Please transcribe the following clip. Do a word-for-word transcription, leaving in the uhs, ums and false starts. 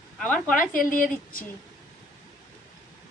আবার কড়াই তেল দিয়ে দিচ্ছি।